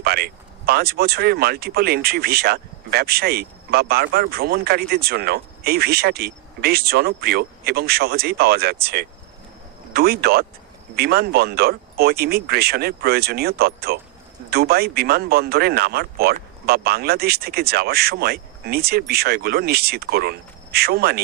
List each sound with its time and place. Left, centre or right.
0.0 s speech: right